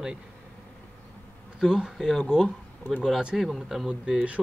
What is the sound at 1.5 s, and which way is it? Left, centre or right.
Speech, centre.